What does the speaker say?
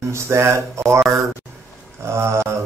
That are